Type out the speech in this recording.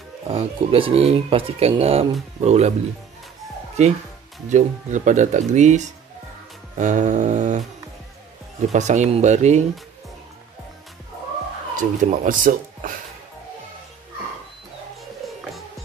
Kop belah sini pastikan ngam, barulah beli. Okey, jom lepas dah tak grease, dia pasang yang membaring. Jom kita masuk.